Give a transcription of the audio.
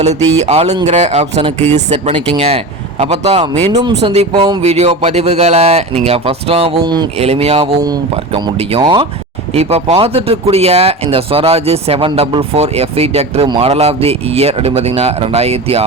அழுத்தி ஆளுங்கிற ஆப்ஷனுக்கு செட் பண்ணிக்கோங்க. அப்போ தான் மீண்டும் சந்திப்போம் வீடியோ பதிவுகளை நீங்கள் ஃபஸ்ட்டாகவும் எளிமையாகவும் பார்க்க முடியும். இப்போ பார்த்துட்டு இருக்கக்கூடிய இந்த Swaraj 744 FE tractor model of the year அப்படின்னு பார்த்தீங்கன்னா 2006.